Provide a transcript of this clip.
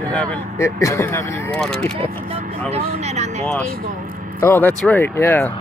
I didn't have any water. That's a Dunkin' Donut on that table. Oh, that's right. Yeah.